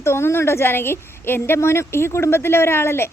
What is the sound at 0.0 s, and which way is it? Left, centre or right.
A woman's voice, left.